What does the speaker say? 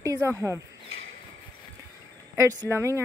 Is a home? It's loving.